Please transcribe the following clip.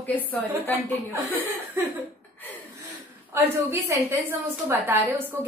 Okay, sorry, continue. और जो भी सेंटेंस हम उसको बता रहे हैं उसको।